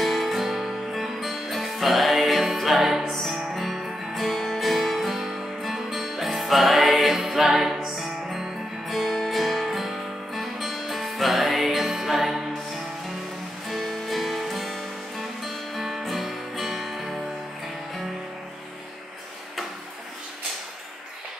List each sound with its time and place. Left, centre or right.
0.0 s music: centre
13.7 s music: centre